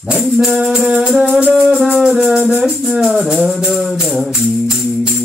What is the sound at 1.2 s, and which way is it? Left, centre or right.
Music, right.